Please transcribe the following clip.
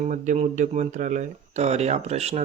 मध्यम उद्योग मंत्रालय. तर या प्रश्नाचं.